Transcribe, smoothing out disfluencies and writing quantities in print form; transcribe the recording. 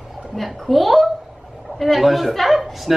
Isn't that cool? Isn't that cool stuff?